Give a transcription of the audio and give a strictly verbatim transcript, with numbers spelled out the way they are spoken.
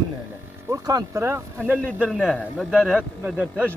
هنا. والقنطرة حنا اللي درناها، ما دارها ما دارتهاش.